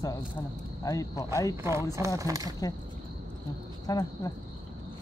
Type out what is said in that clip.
산아, 아 이뻐, 아 이뻐. 우리 산아가 제일 착해. 응, 산아, 일로.